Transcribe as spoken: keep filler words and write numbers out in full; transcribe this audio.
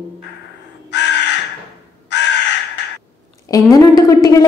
എങ്ങനുണ്ട് കുട്ടികളെ?